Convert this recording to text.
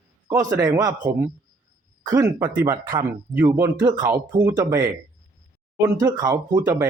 ก็แสดงว่าผม ขึ้นปฏิบัติธรรมอยู่บนเทือกเขาภูตะแบก บนเทือกเขาภูตะแบ